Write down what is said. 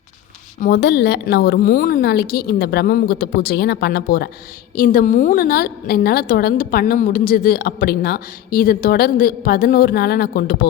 முதல்ல நான் ஒரு 3 நாளைக்கு இந்த பிரம்ம முகூர்த்த பூஜையை நான் பண்ண போகிறேன். இந்த 3 நாள் என்னால் தொடர்ந்து பண்ண முடிஞ்சது அப்படின்னா இதை தொடர்ந்து 11 நாளாக நான் கொண்டு போவேன்.